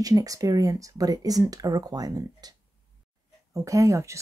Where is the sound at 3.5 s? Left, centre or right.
Right.